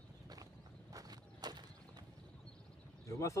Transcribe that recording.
เดี๋ยวมาส